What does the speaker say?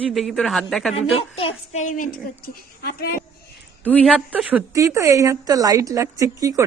দেখি তোর হাত দেখা দুটো। আমি একটা এক্সপেরিমেন্ট করছি আপনার। দুই হাত তো সত্যিই তো এই হাতটা লাইট লাগছে, কি করে?